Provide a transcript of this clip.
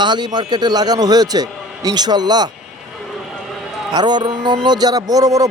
আলী মার্কেটে লাগানো হয়েছে ইনশাল্লাহ। আরও অন্য অন্য যারা বড় বড়।